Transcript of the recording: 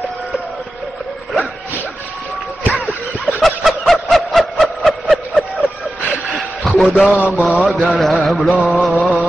خدا مادرم را.